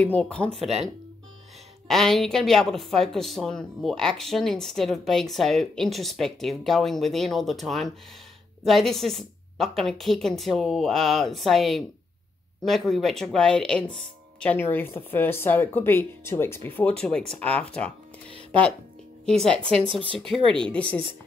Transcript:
More confident, and you're going to be able to focus on more action instead of being so introspective, going within all the time. Though this is not going to kick until, say, Mercury retrograde ends January the 1st, so it could be 2 weeks before, 2 weeks after. But here's that sense of security. This is